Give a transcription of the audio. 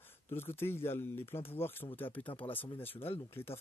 De l'autre côté, il y a les pleins pouvoirs qui sont votés à Pétain par l'Assemblée nationale, donc l'État.